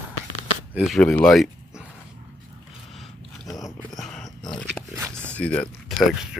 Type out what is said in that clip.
It's really light. You see that texture.